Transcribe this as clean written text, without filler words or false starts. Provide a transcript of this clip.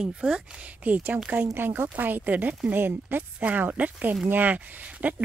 Bình Phước. Thì trong kênh Thanh có quay từ đất nền, đất rào, đất kèm nhà, đất.